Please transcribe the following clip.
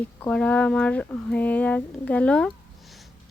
করা আমার হয়ে গেল।